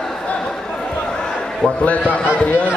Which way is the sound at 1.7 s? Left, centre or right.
Left.